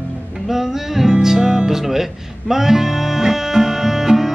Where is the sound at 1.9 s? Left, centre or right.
Centre.